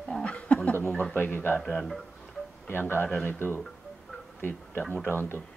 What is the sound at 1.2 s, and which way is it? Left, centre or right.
Speech, left.